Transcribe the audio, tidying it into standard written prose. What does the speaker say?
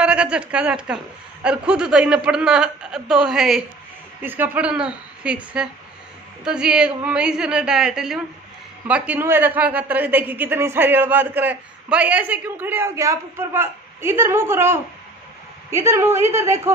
का झटका झटका। और खुद तो इन्हें पढ़ना तो है, इसका पढ़ना फिक्स है। तो जी एक मैं इसे ना डांट लूँ, बाकी नुए दिखा खातर देखी कितनी सारी बात करे। भाई ऐसे क्यों खड़े हो गए आप ऊपर? इधर मुंह करो, इधर मुंह, इधर देखो।